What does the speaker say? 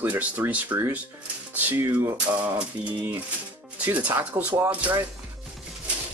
There's three sprues to the tactical swabs, right?